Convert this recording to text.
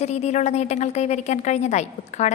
രീതിയിലുള്ള നേട്ടങ്ങൾ കൈവരിക്കാൻ കഴിഞ്ഞതായി ഉദ്ഘാടന.